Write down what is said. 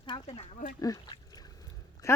ขาวแต่หนาบ่เฮ้ย